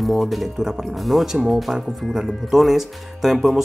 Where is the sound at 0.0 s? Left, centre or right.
Centre.